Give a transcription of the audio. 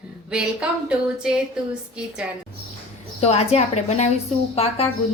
Welcome to Chetu's Kitchen. તો આજે આપણે બનાવીશું પાકા.